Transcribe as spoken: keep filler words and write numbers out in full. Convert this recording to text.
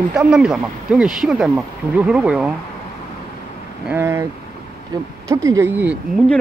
땀납니다. 막 등에 식은땀이 막 줄줄 흐르고요. 에, 특히 이제 이 문제는.